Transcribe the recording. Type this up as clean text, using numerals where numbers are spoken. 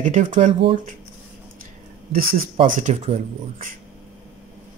Negative 12 volt, this is positive 12 volt.